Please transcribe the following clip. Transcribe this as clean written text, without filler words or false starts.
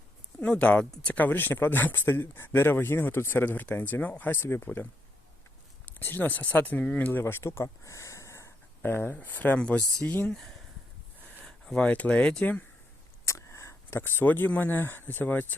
Ну так, да, цікаве рішення, правда, просто дерево гінго тут серед гортензій. Ну, хай собі буде. Все рівно сад він мінлива штука. Фрембозін, White Lady. Так, соді в мене називається.